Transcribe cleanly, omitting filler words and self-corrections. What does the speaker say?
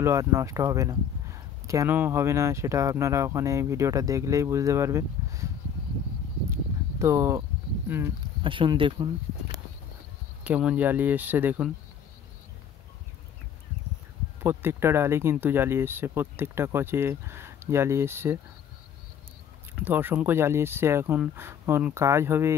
আর নষ্ট হবে না। কেন হবে না সেটা আপনারা ওখানে ভিডিওটা দেখলেই বুঝতে পারবেন। তো আসুন দেখুন কেমন জ্বালিয়ে এসছে। দেখুন প্রত্যেকটা ডালই কিন্তু জ্বালিয়ে এসছে, প্রত্যেকটা কচে জ্বালিয়ে এসছে। তো অসংখ্য জ্বালিয়ে এসছে। এখন কাজ হবে।